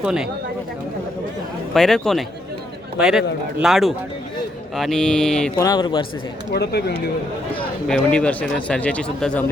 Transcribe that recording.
कोण आहे? पैरत कोण आहे? पैरत लाडू. आणि कोणाबरोबर वर्सेस आहे? भिवंडी वर्सेस. सर्जाची सुद्धा जमली.